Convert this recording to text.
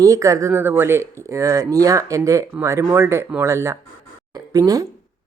നീ കരുതുന്നത് പോലെ നിയ എന്റെ മരുമോളുടെ മോളല്ല. പിന്നെ?